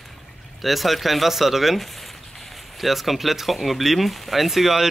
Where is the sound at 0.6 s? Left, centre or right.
Centre.